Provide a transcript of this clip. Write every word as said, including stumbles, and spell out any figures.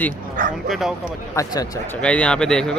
जी। हाँ, उनके डॉग का बच्चा। अच्छा अच्छा अच्छा गाइस यहाँ पे देख।